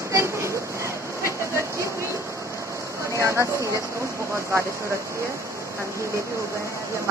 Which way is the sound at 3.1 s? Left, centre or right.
Right.